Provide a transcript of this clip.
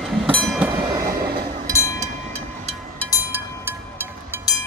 (no speech)